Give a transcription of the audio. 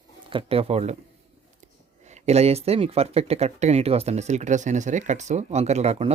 కరెక్ట్గా ఫోల్డ్ ఇలా చేస్తే మీకు పర్ఫెక్ట్ కరెక్ట్గా నీట్గా వస్తుంది. సిల్క్ డ్రెస్ అయినా సరే కట్స్ వంకరలు రాకుండా.